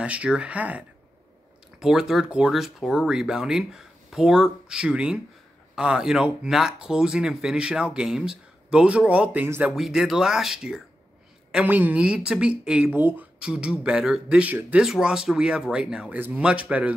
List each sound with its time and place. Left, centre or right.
0.0 s speech: centre
1.8 s speech: centre
2.5 s speech: centre; by 9.7 s right
9.7 s speech: centre
11.6 s speech: right
12.9 s speech: right
13.4 s speech: centre
14.9 s speech: centre